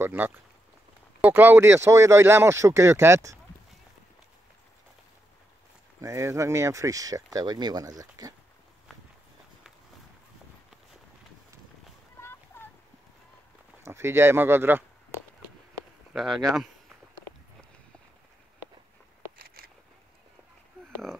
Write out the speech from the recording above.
Claudia, szólj oda, hogy lemossuk őket! Nézd meg, milyen frissek te, vagy mi van ezekkel. Na, figyelj magadra, drágám.